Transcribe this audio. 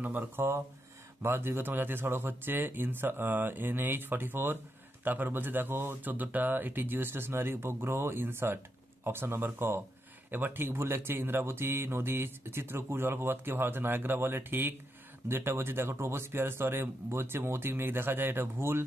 নম্বর খ। ভারত দীর্ঘতম জাতীয় সড়ক হচ্ছে NH 44। তারপর বলছে দেখো 14টা একটি জিওস্টেশনারি উপগ্রহ ইনসার্ট, অপশন নম্বর ক। এবার ঠিক ভুল লিখছে, ইন্দ্রাবতী নদী চিত্রকূট জলপ্রপাতকে ভারতের নায়াগ্রা বলে, ঠিক। দুটা বলছে দেখো ট্রোপোস্ফিয়ার স্তরে বলছে মৌতিক মেঘ দেখা যায়, এটা ভুল।